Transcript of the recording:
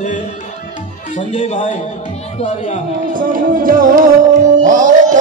સંજયભાઈ. સમજાવો.